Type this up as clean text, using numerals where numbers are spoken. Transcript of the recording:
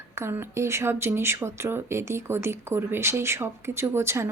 কারণ এই সব জিনিসপত্র এদিক ওদিক করবে, সেই সব কিছু গোছানো।